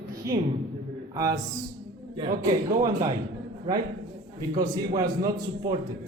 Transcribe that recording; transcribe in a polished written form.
Him as, okay, go and die, right? Because he was not supported.